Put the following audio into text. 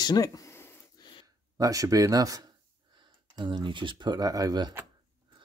Isn't it? That should be enough. And then you just put that over.